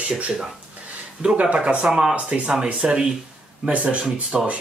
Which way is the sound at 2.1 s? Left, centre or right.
Right.